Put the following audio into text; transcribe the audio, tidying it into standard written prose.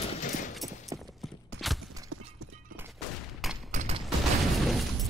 (no speech)